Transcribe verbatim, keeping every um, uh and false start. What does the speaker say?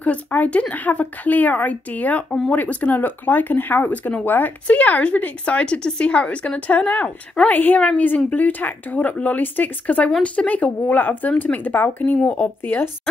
Because I didn't have a clear idea on what it was going to look like and how it was going to work. So yeah, I was really excited to see how it was going to turn out. Right here I'm using blue tack to hold up lolly sticks because I wanted to make a wall out of them to make the balcony more obvious.